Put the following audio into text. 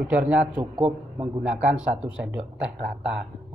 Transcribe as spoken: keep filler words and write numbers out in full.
Pudernya cukup menggunakan satu sendok teh rata.